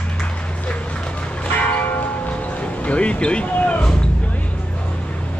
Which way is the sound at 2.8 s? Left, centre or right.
Left.